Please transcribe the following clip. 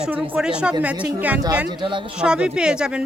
শুরু করে সব matching can can সবই পেয়ে যাবেন।